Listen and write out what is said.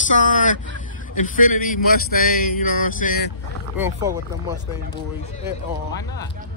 Nissan, Infiniti, Mustang, you know what I'm saying? We don't fuck with the Mustang boys at all. Why not?